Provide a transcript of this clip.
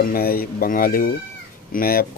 मैं बंगाली हूँ। मैं आपको।